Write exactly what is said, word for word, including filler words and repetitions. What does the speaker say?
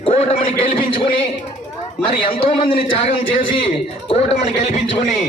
కూటమిని గెలిపించుకుని, మరి ఎంతో మందిని త్యాగం చేసి కూటమిని గెలిపించుకుని.